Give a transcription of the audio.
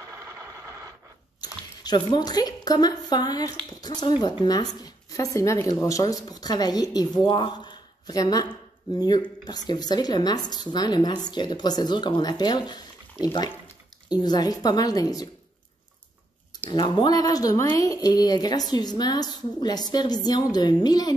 Je vais vous montrer comment faire pour transformer votre masque facilement avec une brocheuse pour travailler et voir vraiment mieux. Parce que vous savez que le masque, souvent, le masque de procédure comme on appelle, eh bien, il nous arrive pas mal dans les yeux. Alors, mon lavage de main est gracieusement sous la supervision de Mélanie.